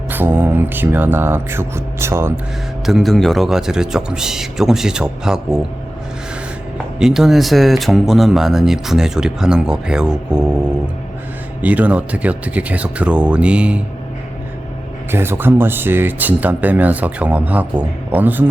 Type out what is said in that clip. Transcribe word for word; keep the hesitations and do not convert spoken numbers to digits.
풍, 김연아, 큐 구천 등등 여러 가지를 조금씩 조금씩 접하고, 인터넷에 정보는 많으니 분해 조립하는 거 배우고, 일은 어떻게 어떻게 계속 들어오니 계속 한 번씩 진땀 빼면서 경험하고, 어느 순간.